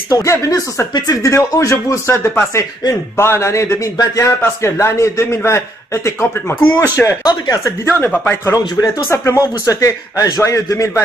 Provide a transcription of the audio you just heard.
Bienvenue sur cette petite vidéo où je vous souhaite de passer une bonne année 2021 parce que l'année 2020 était complètement couche. En tout cas, cette vidéo ne va pas être longue. Je voulais tout simplement vous souhaiter un joyeux 2021.